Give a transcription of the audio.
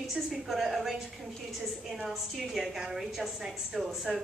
We've got a range of computers in our studio gallery just next door. So.